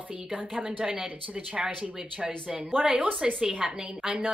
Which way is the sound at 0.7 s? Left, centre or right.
Right.